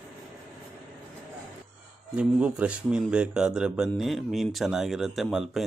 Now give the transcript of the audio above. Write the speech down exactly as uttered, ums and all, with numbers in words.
ನಿಮಗೂ ಫ್ರೆಶ್ ಮೀನು ಬೇಕಾದರೆ ಬನ್ನಿ, ಮೀನು ಚೆನ್ನಾಗಿರುತ್ತೆ ಮಲ್ಪೆ.